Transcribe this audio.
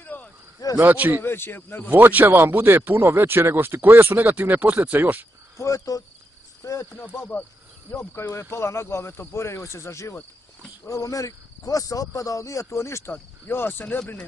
Znači, voće vam bude puno veće nego što... Koje su negativne posljedice još? Pa eto, Petina baba, jabuka joj je pala na glavu, eto, bore joj se za život. Evo meni kosa opada, ali nije to ništa. Ja se ne brinem.